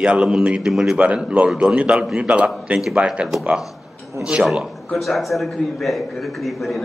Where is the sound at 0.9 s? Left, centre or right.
Right.